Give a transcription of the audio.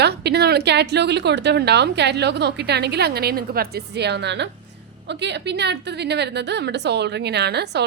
പിന്നെ നമ്മൾ കാറ്റലോഗിൽ കൊടുത്തിട്ടുണ്ടാവും. കാറ്റലോഗ് നോക്കിയിട്ടാണെങ്കിൽ അങ്ങനെയും നിങ്ങൾക്ക് പർച്ചേസ് ചെയ്യാവുന്നതാണ്. ഓക്കെ, പിന്നെ അടുത്തത് പിന്നെ വരുന്നത് നമ്മുടെ സോൾഡറിങ്ങിനാണ്.